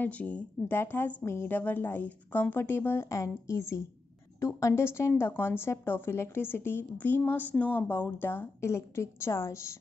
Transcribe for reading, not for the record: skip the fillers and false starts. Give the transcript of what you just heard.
Energy that has made our life comfortable and easy. To understand the concept of electricity, we must know about the electric charge.